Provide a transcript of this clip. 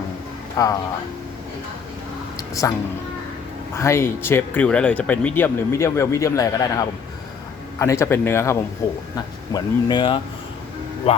สั่ง ให้เชฟ grill ได้เลยจะเป็น medium หรือ medium well medium rare ก็ได้นะครับผม อันนี้จะเป็นเนื้อครับผมโหนะเหมือนเนื้อ วา